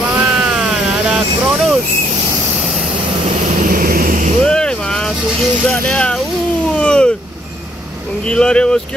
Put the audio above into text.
Ada Cronus. Wih, masuk juga dia. Menggila dia bosku.